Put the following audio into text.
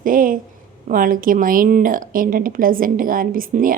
వాళ్ళకి మైండ్ ఏంటంటే ప్లెజెంట్గా అనిపిస్తుంది.